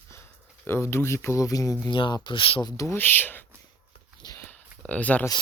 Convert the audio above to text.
В другій половині дня пройшов дощ. Зараз.